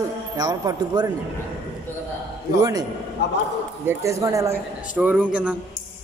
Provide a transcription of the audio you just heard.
ఎవరు పట్టుకుపోరండి. ఇదిగోండి పెట్టేసుకోండి ఇలాగ స్టోర్ రూమ్ కింద.